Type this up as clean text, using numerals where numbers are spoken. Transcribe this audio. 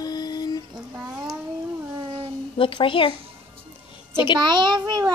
Goodbye, everyone. Look right here. Goodbye, everyone.